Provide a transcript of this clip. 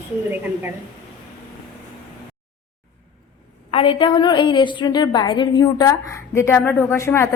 সুন্দর এখানকার। আর এটা হলো এই রেস্টুরেন্টের বাইরের ভিউটা, যেটা আমরা ঢোকার সময় এত।